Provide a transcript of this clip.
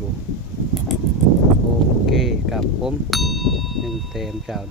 โอเคครับผม หนึ่งแต้มเช้า